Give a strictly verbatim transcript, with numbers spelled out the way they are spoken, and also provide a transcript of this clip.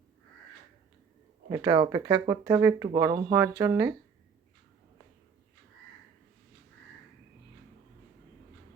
এটা অপেক্ষা করতে হবে একটু গরম হওয়ার জন্যে।